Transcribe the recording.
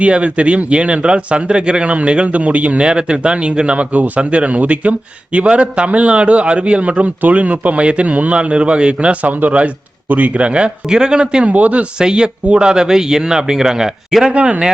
இந்தியாவில் தெரியும். ஏனென்றால் சந்திர கிரகணம் நிகழ்ந்து முடியும் நேரத்தில் தான் இங்கு நமக்கு சந்திரன் உதிக்கும். இவ்வாறு தமிழ்நாடு அறிவியல் மற்றும் தொழில்நுட்ப மையத்தின் முன்னாள் நிர்வாக இயக்குனர் சவுந்தரராஜ் கூறியிருக்கிறாங்க. கிரகணத்தின் போது செய்யக்கூடாதவை என்ன அப்படிங்கிறாங்க. கிரகண